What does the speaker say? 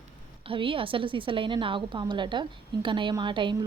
అవి అసలు సిసలైన నాగుపాములట. ఇంకా నయం ఆ టైంలో.